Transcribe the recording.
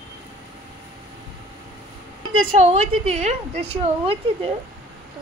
The show what to do. The show what to do.